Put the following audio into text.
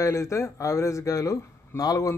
కాయలు అయితే యావరేజ్ కాయలు 400.